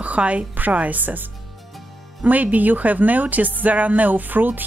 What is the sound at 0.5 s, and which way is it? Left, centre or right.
Speech, right.